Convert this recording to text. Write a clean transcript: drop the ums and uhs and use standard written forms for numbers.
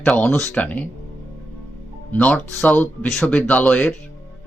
একটা অনুষ্ঠানে north south বিশ্ববিদ্যালয়ের